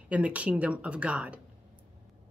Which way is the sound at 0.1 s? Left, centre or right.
Right.